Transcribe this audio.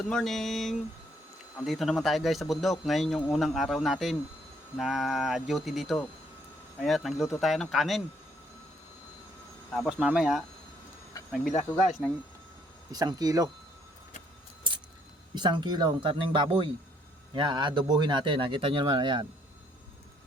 Good morning! Andito naman tayo guys sa bundok. Ngayon yung unang araw natin na duty dito. Ayan, nagluto tayo ng kanin. Tapos mamaya, nagbili ako guys ng 1 kilo. 1 kilo ang karneng baboy. Ayan, adobohin natin. Nakita nyo naman, ayan.